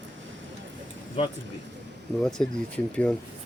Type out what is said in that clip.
22. 22 чемпіон.